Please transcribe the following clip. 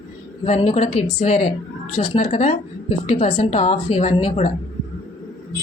ఇవన్నీ కూడా కిడ్స్ వేరే. చూస్తున్నారు కదా, 50% ఆఫ్ ఇవన్నీ కూడా.